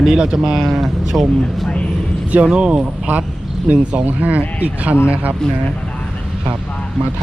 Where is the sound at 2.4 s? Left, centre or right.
Right.